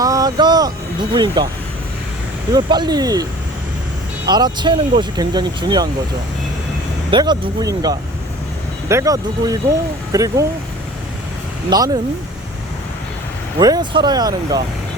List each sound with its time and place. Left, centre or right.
0.0 s vehicle: centre
1.1 s speech: centre
2.5 s speech: centre
4.3 s speech: centre
7.1 s speech: centre
11.7 s speech: centre
13.6 s speech: centre